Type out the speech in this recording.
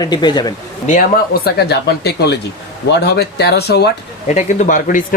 পেয়ে যাবেন। নিয়ামা Osaka Japan technology, watt হবে 1300 ওয়াট। এটা কিন্তু বারকোড।